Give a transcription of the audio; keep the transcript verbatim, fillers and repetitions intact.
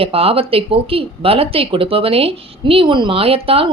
பாவத்தை போக்கி பலத்தை கொடுப்பவனே, நீ உன் மாயத்தால்.